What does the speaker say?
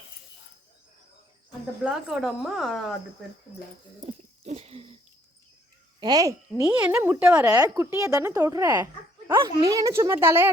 அந்த பிளாக்கோட அம்மா அது பெருசு பிளாக். ஏய், நீ என்ன முட்டை வர? குட்டியை தானே தொடுற. ஆ, நீ என்ன சும்மா தலைய.